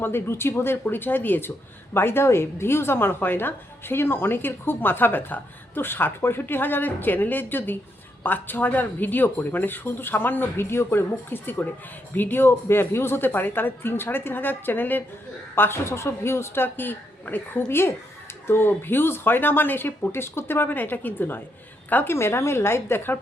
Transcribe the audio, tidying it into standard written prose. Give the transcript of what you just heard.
তোমাদের রুচিবোধের পরিচয় দিয়েছো। By the way, views আমার হয় না, সেই জন্য অনেকের খুব মাথা ব্যথা। তো 60-65 হাজারের চ্যানেলের যদি 5-6 হাজার ভিডিও করে, মানে শুধু সামান্য ভিডিও করে, মুখ খিস্তি করে ভিডিও ভিউজ হতে পারে, তাহলে 3-3.5 হাজার চ্যানেলের 500-600 ভিউজটা কি মানে খুব ইয়ে? তো ভিউজ হয় না মানে সে প্রোটেস্ট করতে পারবে না, এটা কিন্তু নয়। কালকে ম্যাডামের লাইভ দেখার।